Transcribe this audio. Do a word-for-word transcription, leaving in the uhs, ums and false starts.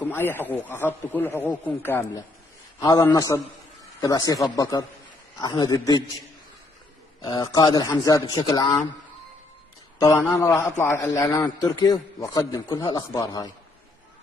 أي حقوق، أخذتوا كل حقوقكم كاملة. هذا النصب تبع سيف أبو بكر، أحمد الدج، آه، قائد الحمزات بشكل عام. طبعا أنا راح أطلع على الإعلان التركي وأقدم كل هالأخبار هاي.